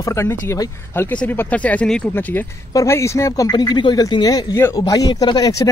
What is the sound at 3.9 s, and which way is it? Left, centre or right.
Speech, left.